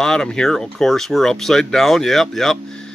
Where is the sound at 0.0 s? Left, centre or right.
Centre.